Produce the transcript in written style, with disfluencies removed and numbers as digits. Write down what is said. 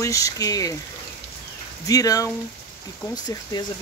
Os que virão e com certeza.